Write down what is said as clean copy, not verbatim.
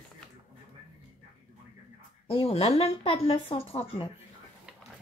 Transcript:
Et on n'a même pas de 939.